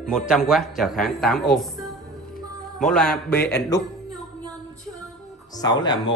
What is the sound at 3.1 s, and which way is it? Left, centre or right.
Speech, left.